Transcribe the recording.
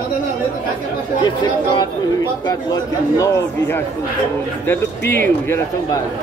GC4, 24, lote 9, Riacho Dois, Zé do Pio, geração base.